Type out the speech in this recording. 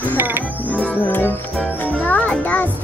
Не знаю. Да.